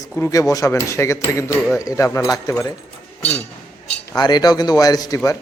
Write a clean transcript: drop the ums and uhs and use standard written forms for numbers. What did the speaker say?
স্ক্রুকে বসাবেন, সেক্ষেত্রে কিন্তু এটা আপনার লাগতে পারে। আর এটাও কিন্তু ওয়্যার স্ট্রিপার।